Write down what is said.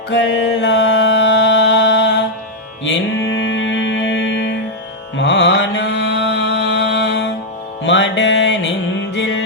கல்லா என் மானா மட நெஞ்சில்.